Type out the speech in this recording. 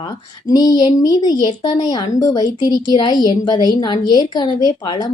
நீ என் மீது எத்தனை அன்பு வைத்திருக்கிறாய் என்பதை நான் ஏற்கனவே பல